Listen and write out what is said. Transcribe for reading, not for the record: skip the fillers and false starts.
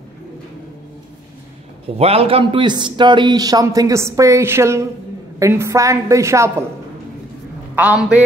Welcome to study something special in Frank Chapel. I'm